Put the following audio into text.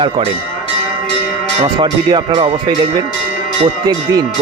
করেন। আমার short video আপনারা অবশ্যই দেখবেন। প্রত্যেক দিন।